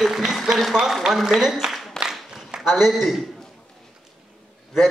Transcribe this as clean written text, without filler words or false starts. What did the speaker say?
Please, very fast, 1 minute. A lady.